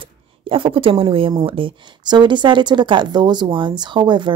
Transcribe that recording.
You have to put your money where your mouth there. So we decided to look at those ones. However,